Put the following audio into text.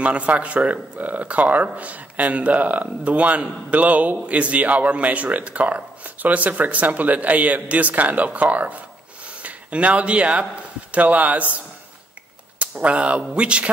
Manufacturer curve, and the one below is our measured curve. So let's say, for example, that I have this kind of curve. And now the app tells us which